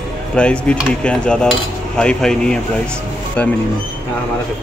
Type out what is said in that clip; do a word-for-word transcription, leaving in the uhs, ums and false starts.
Price भी ठीक है, ज़्यादा हाई फाई नहीं है प्राइस, है मिनिमम। हाँ हमारा।